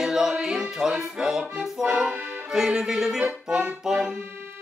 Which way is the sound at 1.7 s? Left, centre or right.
Centre.